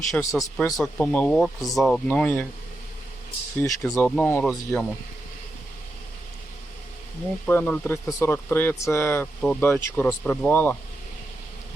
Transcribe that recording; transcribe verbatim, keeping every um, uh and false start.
Закінчився список помилок за одної фішки, за одного роз'єму. Ну, П нуль триста сорок три — це по датчику розпредвала.